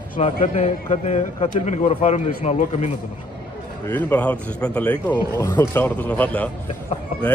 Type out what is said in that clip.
Svona, hvað tilfinningar voru að fara um þig svona loka mínúturnar? Við viljum bara hafa þetta sem spenntan leik og klára þetta svona fallega. Nei.